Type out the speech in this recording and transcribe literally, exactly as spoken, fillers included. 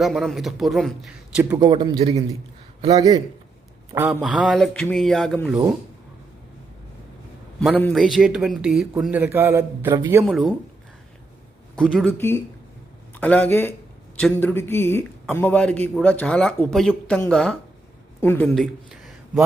మనం ఇతపూర్వం చెప్పుకోవటం జరిగింది. అలాగే ఆ మహాలక్ష్మీ యాగంలో మనం వేసేటువంటి కొన్ని రకాల ద్రవ్యములు కుజుడికి అలాగే చంద్రుడికి అమ్మవారికి కూడా చాలా ఉపయుక్తంగా ఉంటుంది.